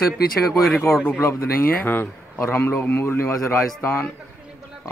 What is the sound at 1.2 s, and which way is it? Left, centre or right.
Speech, left.